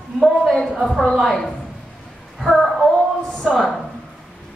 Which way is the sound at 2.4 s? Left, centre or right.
Centre.